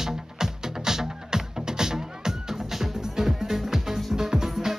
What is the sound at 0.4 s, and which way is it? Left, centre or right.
Music, centre.